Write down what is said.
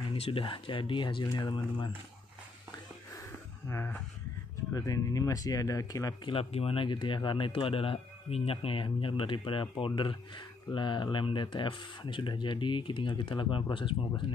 Ini sudah jadi hasilnya teman-teman. Nah, seperti ini masih ada kilap-kilap gimana gitu ya, karena itu adalah minyaknya ya, minyak daripada powder lem DTF. Ini sudah jadi, tinggal kita lakukan proses pengeplasan.